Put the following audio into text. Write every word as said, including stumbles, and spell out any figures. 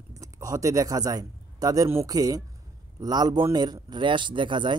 হতে দেখা যায়। তাদের মুখে লাল বর্ণের র্যাশ দেখা যায়।